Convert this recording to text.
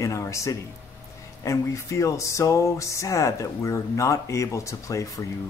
in our city. And we feel so sad that we're not able to play for you.